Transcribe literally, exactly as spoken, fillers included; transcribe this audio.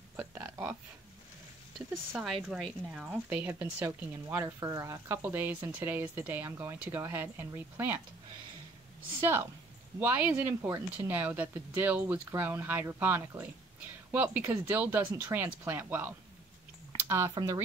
Put that off to the side right now. They have been soaking in water for a couple days, and today is the day I'm going to go ahead and replant. So, why is it important to know that the dill was grown hydroponically? Well, because dill doesn't transplant well. Uh, from the